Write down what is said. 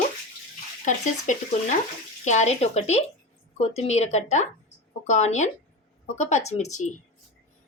Cut చేసి పెట్టుకున్న carrot ఒకటి, కొత్తిమీర కట్ట, ఒక ఆనియన్, ఒక పచ్చిమిర్చి.